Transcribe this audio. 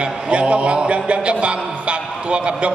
ยังต้องทำยังต้องทำ ฝากตัวกับด